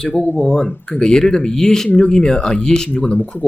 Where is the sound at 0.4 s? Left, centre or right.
Centre.